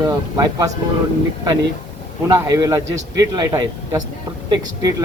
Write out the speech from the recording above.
बायपासवरून निघताना पुन्हा हायवेला जे स्ट्रीट लाईट आहेत त्या प्रत्येक स्ट्रीट.